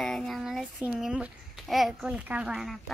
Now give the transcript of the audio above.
ഞങ്ങൾ സ്വിമ്മിങ് കുളിക്കാൻ പോകണം. അപ്പം.